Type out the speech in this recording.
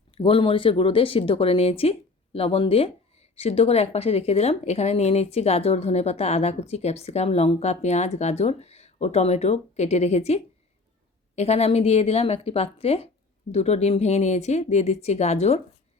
গোলমরিচের গুঁড়ো দিয়ে সিদ্ধ করে নিয়েছি। লবণ দিয়ে সিদ্ধ করে একপাশে রেখে দিলাম। এখানে নিয়ে নিচ্ছি গাজর, ধনেপাতা, আদা কুচি, ক্যাপসিকাম, লঙ্কা, পেঁয়াজ, গাজর ও টমেটো কেটে রেখেছি। এখানে আমি দিয়ে দিলাম একটি পাত্রে দুটো ডিম ভেঙে নিয়েছি, দিয়ে দিচ্ছি গাজর।